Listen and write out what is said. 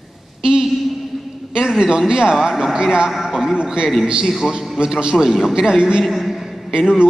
Y él redondeaba lo que era, con mi mujer y mis hijos, nuestro sueño, que era vivir en un lugar.